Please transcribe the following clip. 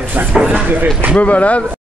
Je me balade.